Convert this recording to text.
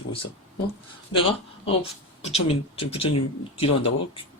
있어. 어? 내가 부처님 기도한다고.